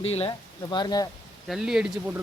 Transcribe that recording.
முடியல. இந்த பாருங்கள், ஜல்லி அடித்து போட்டிருக்கு.